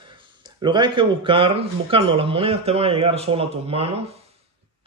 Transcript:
Lo que hay que buscar, buscando, las monedas te van a llegar solo a tus manos.